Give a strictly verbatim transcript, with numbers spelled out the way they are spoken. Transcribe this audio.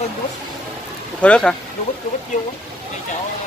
Thủ Đức hả? Rubik Rubik vô á.